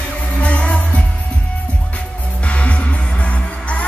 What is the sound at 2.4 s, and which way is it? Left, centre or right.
Music, left.